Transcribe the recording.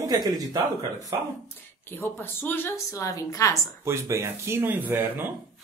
Como que é aquele ditado, Carla, que fala? Que roupa suja se lava em casa. Pois bem, aqui no inverno,